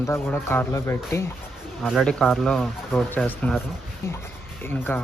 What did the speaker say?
అంతా కూడా కార్లో పెట్టి ఆల్రెడీ కార్లో లోడ్ చేస్తున్నారు. ఇంకా.